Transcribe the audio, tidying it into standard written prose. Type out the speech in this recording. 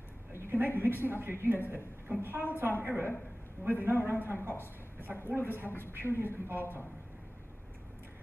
You can make mixing up your units a compile time error with no runtime cost. It's like all of this happens purely at compile time.